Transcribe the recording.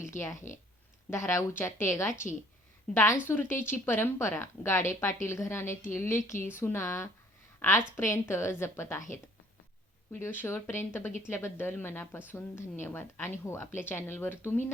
मुलगी आहे. धाराऊच्या त्यागाची, दानशूरतेची परंपरा गाडे पाटील घराण्यातील लेकी सुना आजपर्यंत जपत आहेत. व्हिडिओ शेवटपर्यंत बघितल्याबद्दल मनापासून धन्यवाद. आणि हो, आपल्या चॅनलवर तुम्ही.